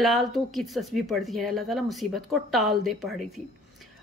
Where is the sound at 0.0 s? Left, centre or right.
Centre.